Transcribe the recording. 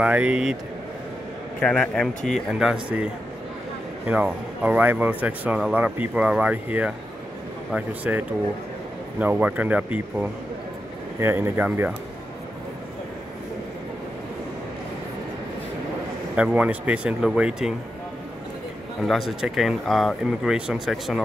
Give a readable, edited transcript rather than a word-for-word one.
Right, kinda empty, and that's the, you know, arrival section. A lot of people are right here, like you said, to, you know, welcome their people here in the Gambia. Everyone is patiently waiting, and that's the check-in immigration section.